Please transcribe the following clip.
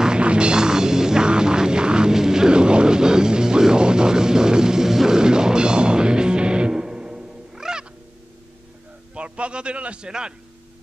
Por poco tiro el escenario.